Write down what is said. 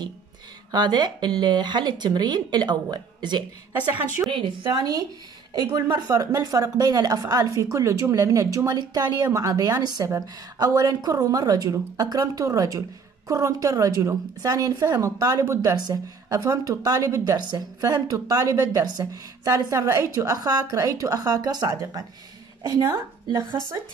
هذا الحل التمرين الأول. زين، هسه حنشوف التمرين الثاني. يقول ما الفرق بين الأفعال في كل جملة من الجمل التالية مع بيان السبب؟ أولا، كرم الرجل، أكرمت الرجل، كرمت الرجل. ثانيا، فهم الطالب الدرس، أفهمت الطالب الدرس، فهمت الطالب الدرس. ثالثا، رأيت أخاك، رأيت أخاك صادقا. هنا لخصت.